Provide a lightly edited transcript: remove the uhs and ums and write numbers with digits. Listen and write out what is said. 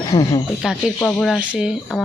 ওই কাকের কবর আছে আমার।